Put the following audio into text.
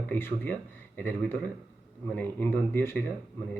একটা ইস্যু দিয়ে এদের ভিতরে মানে ইন্ধন দিয়ে সেটা মানে।